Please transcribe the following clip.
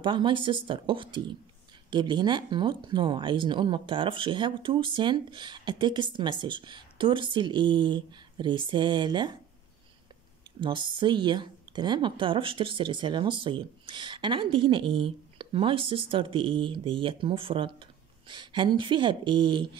My sister أختي، جايب لي هنا not know، عايز نقول ما بتعرفش how to send a text message، ترسل إيه؟ رسالة نصية، تمام، ما بتعرفش ترسل رسالة نصية. أنا عندي هنا إيه؟ My sister دي إيه؟ ديت مفرد، هننفيها بايه؟